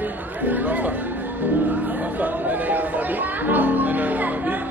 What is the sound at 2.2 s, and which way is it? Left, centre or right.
Speech, right.